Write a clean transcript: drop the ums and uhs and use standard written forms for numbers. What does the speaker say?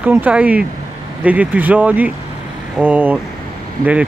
Raccontai degli episodi o delle